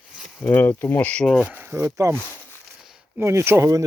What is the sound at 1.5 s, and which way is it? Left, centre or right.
Speech, right.